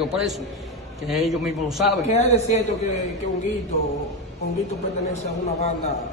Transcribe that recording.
Preso, que ellos mismos lo saben. ¿Qué hay de cierto que Honguito pertenece a una banda?